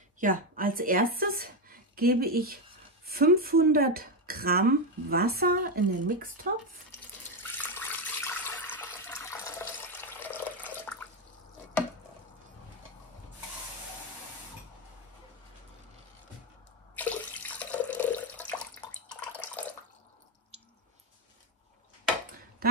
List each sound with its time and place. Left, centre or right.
0.2 s a woman's voice: right
7.5 s water: centre
16.9 s water: centre
22.6 s a sound: right